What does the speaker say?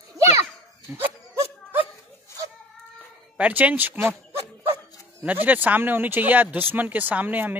पैर change, come on. नजरें सामने होनी चाहिए, दुश्मन के सामने हमें।